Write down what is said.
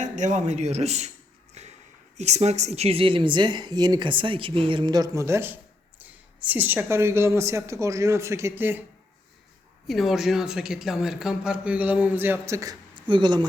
Devam ediyoruz. X-Max 250'mize yeni kasa 2024 model. Sis çakar uygulaması yaptık. Orijinal soketli. Yine orijinal soketli Amerikan Park uygulamamızı yaptık. Uygulama.